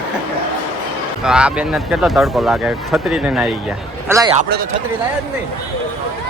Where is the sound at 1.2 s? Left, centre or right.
Centre.